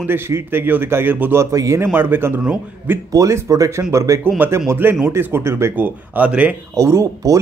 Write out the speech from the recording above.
ಮುಂದೆ ಶೀಟ್ ತೆಗೆಯೋದಕ್ಕಾಗಿರ್ಬೋದು ಅಥವಾ ಏನೇ ಮಾಡ್ಬೇಕಂದ್ರೂ with police protection ಬರಬೇಕು, ಮತ್ತೆ ಮೊದಲೇ ನೋಟಿಸ್ ಕೊಟ್ಟಿರಬೇಕು. ಆದರೆ ಅವರು.